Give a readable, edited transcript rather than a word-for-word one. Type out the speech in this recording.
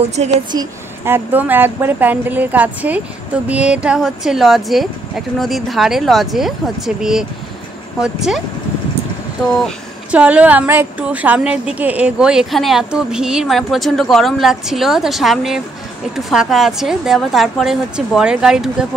পৌঁছে গেছি একদম একবারে প্যান্ডেলের কাছেই। তো বিয়েটা হচ্ছে লজে, একটা নদীর ধারে লজে হচ্ছে বিয়ে হচ্ছে। তো চলো আমরা একটু সামনের দিকে এগোই। এখানে এত ভিড়, মানে প্রচণ্ড গরম লাগছিল, তো সামনে একটু ফাঁকা আছে। আবার তারপরে হচ্ছে বরের গাড়ি ঢুকে।